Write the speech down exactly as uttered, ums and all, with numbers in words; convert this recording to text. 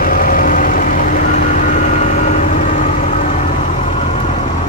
(no speech)